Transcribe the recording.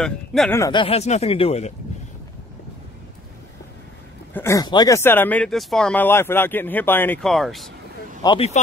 No, no, no, that has nothing to do with it. Like I said, I made it this far in my life without getting hit by any cars. I'll be fine.